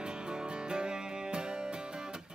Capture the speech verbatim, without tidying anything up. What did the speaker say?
(no speech)